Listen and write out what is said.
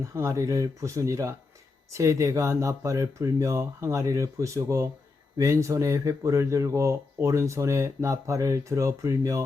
항아리를 부수니라. 세 대가 나팔을 불며 항아리를 부수고 왼손에 횃불을 들고 오른손에 나팔을 들어 불며.